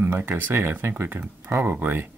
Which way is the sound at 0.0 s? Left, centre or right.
Right.